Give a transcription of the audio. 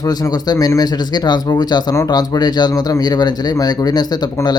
విషయానికి వస్తే main main సిటీస్కి transport కూడా చేస్తాను. ట్రాన్స్పోర్ట్ ఛార్జ్ మాత్రం మీరే భరించాలి. మా యొక్క వీడియో నచ్చితే తప్పకుండా.